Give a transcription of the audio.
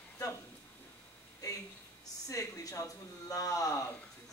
Dublin, a sickly child who loved to